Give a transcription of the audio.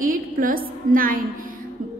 8 plus 9।